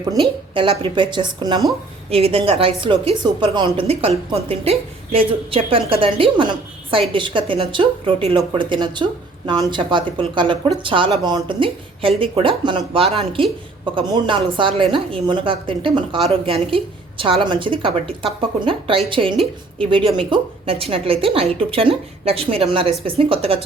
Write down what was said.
ఇప్పుడు ఎలా ప్రిపేర్ చేసుకున్నామో ఈ విధంగా రైస్లోకి సూపర్గా ఉంటుంది కలుపుకొని తింటే. లేదు చెప్పాను కదండి, మనం సైడ్ డిష్గా తినచ్చు, రోటీలో కూడా తినచ్చు, నాన్ చపాతీ పుల్కాల్లో కూడా చాలా బాగుంటుంది. హెల్దీ కూడా. మనం వారానికి ఒక 3-4 సార్లైనా ఈ మునగాకు తింటే మనకు ఆరోగ్యానికి చాలా మంచిది. కాబట్టి తప్పకుండా ట్రై చేయండి. ఈ వీడియో మీకు నచ్చినట్లయితే నా యూట్యూబ్ ఛానల్ లక్ష్మీ రమణ రెసిపీస్ని కొత్తగా